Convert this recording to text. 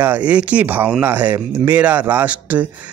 एक ही भावना है, मेरा राष्ट्र।